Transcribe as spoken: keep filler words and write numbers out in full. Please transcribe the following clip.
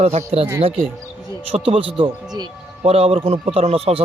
থাকতে রাজি নাকি? জি। সত্যি বলছো তো? জি। পরে আবার কোনো প্রতারণা চলছে।